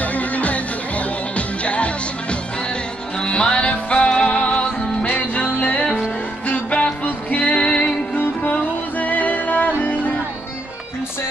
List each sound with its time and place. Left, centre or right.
0.0 s music: left